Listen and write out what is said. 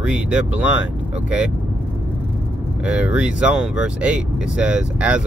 Read, they're blind, okay? And it reads on verse 8, it says, as